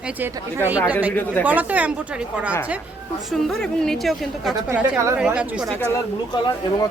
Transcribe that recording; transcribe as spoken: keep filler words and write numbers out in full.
এই যে এটা এখানে এইটা আমরা আগের দেখেন, ভিডিওতে দেখাইছি। গলাতেও এমব্রয়ডারি করা আছে, খুব সুন্দর, এবং নিচেও কিন্তু কাজ করা আছে, এমব্রয়ডারি কাজ করা আছে। Colour, blue colour এবং।